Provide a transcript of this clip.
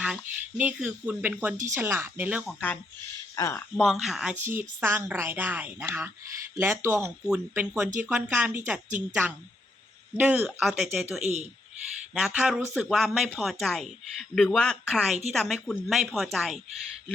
นี่คือคุณเป็นคนที่ฉลาดในเรื่องของการ มองหาอาชีพสร้างรายได้นะคะ และตัวของคุณเป็นคนที่ค่อนข้างที่จะจริงจัง ดื้อเอาแต่ใจตัวเอง นะถ้ารู้สึกว่าไม่พอใจ หรือว่าใครที่ทำให้คุณไม่พอใจ